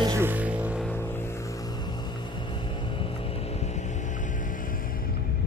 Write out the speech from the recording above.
Issue.